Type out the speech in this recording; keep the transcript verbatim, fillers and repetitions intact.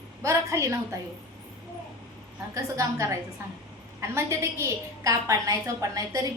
बरं खाली नव्हता येऊ. आणि कसं काम करायचं सांगा. आणि म्हणते ते की कापाड नाही, चौपाड नाही तरी.